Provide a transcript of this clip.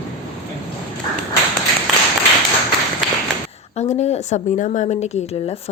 അങ്ങനെ സബീന മാമിന്റെ കീഴിലുള്ള